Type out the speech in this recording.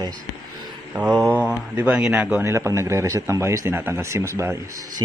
Guys. So, di ba ang ginagawa nila pag nagre-reset ng BIOS, tinatanggal CMOS BIOS.